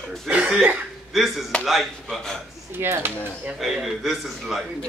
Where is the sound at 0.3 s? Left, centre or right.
Right.